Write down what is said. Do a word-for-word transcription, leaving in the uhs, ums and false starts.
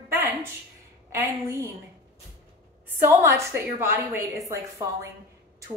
Bench and lean so much that your body weight is like falling.